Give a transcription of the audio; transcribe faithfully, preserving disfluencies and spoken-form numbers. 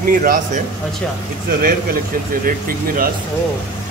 रास है। अच्छा। It's a rare collection है, रेड पिग्मी रास। ओ।